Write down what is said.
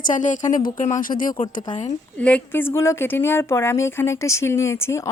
চাইলে এখানে বুকের মাংস দিয়েও করতে পারেন। লেগ পিসগুলো কেটে নেওয়ার পর আমি এখানে একটা শিল নিয়েছি।